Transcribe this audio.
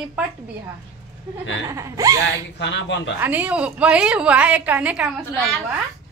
पट बियाह। हैं? बियाह है कि खाना बन रहा है? यानी वही हुआ, एक कहने का मतलब हुआ।